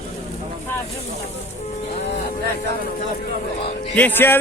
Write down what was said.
Neçəyə?